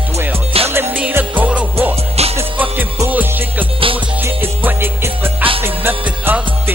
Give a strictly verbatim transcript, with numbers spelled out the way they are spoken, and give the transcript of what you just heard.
Dwell, telling me to go to war with this fucking bullshit, cause bullshit is what it is, but I think nothing of it.